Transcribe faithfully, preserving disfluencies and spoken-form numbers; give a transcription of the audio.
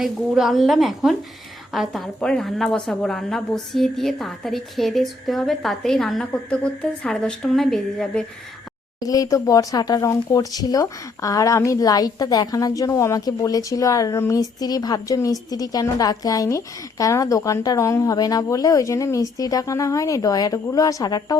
গুড় আনলাম এখন, আর তারপরে রান্না বসাবো। রান্না বসিয়ে দিয়ে তাড়াতাড়ি খেয়ে দিয়ে শুতে হবে, তাতেই রান্না করতে করতে সাড়ে দশটা মনে হয় বেজে যাবে। দেখলেই তো বর শাটার রং করছিল, আর আমি লাইটটা দেখানোর জন্য ও আমাকে বলেছিল। আর মিস্ত্রি ভাবছো মিস্ত্রি কেন ডাকায়নি, কেননা দোকানটা রং হবে না বলে ওই জন্য মিস্ত্রি ডাকানো হয়নি। ডয়ারগুলো আর শাটারটা।